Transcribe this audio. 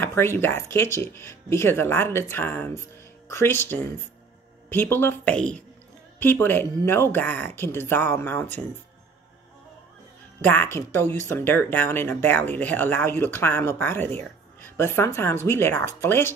I pray you guys catch it, because a lot of the times Christians, people of faith, people that know God can dissolve mountains. God can throw you some dirt down in a valley to allow you to climb up out of there. But sometimes we let our flesh